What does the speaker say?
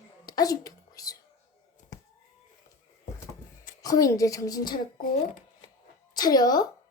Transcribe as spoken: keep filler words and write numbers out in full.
아직도 웃고 있어요. 거미 이제 정신 차렸고 차려.